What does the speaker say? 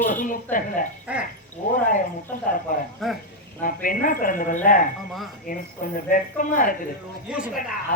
ஒரு முத்தம் இல்ல, 1000 முத்தம் தர போறேன். நான் பெண்ணா பிறந்தவல்ல, எனக்கு கொஞ்சம் வெக்கமா இருக்குது.